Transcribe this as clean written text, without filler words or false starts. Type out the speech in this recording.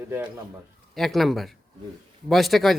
এটা এক নাম্বার। এক নাম্বার। জি। বয়সটা কয়?